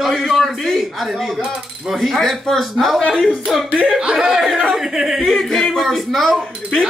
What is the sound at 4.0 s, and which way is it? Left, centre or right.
Speech, centre.